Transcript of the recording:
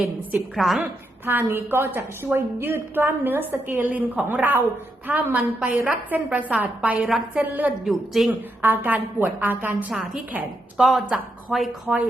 10 ครั้ง ท่านี้ก็จะช่วยยืดกล้ามเนื้อสเกลินของเรา ถ้ามันไปรัดเส้นประสาทไปรัดเส้นเลือดอยู่จริง อาการปวดอาการชาที่แขนก็จะค่อยๆ